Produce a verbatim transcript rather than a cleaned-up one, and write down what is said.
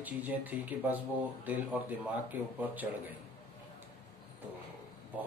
चीज़ें थी कि बस वो दिल और दिमाग के ऊपर चढ़ गई। तो बहुत।